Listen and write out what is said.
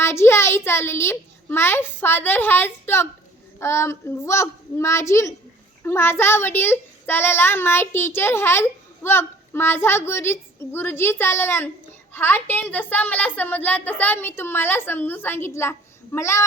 माझी आई चालली. My father has walked. माझा वडील चालला. My teacher has walked. माझा गुरुजी चालला. हा टेन्स जसा मला समजला तसा मी तुम्हाला समजून सांगितला. मला.